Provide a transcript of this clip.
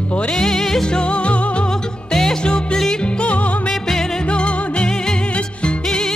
Por eso te suplico me perdones.